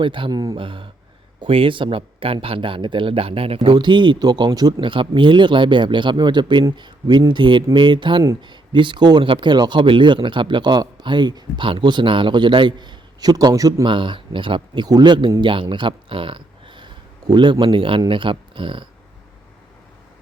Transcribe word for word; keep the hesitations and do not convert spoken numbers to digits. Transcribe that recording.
ไปทำ quest สำหรับการผ่านด่านในแต่ละด่านได้นะครับ ดูที่ตัวกลองชุดนะครับ มีให้เลือกหลายแบบเลยครับ ไม่ว่าจะเป็น vintage metal disco นะครับ แค่เราเข้าไปเลือกนะครับ แล้วก็ให้ผ่านโฆษณาเราก็จะได้ชุดกลองชุดมานะครับนี่ครูเลือกหนึ่งอย่างนะครับอ่า ครูเลือกมาหนึ่งอันนะครับอ่า